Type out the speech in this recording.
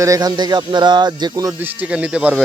এখান থেকে আপনারা যে কোনো ডিস্ট্রিক্টে নিতে পারবেন।